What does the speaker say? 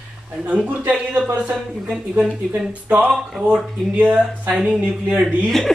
And Ankur Tyagi is a person you can talk about India signing nuclear deal.